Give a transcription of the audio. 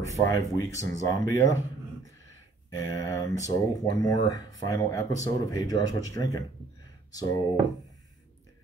5 weeks in Zambia. And so one more final episode of Hey Josh, What You Drinking? So